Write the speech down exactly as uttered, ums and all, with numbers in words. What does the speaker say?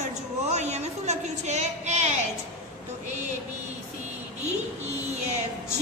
જુઓ, અહીંયા મેં શું લખ્યું છે? એચ. તો A B C D E F.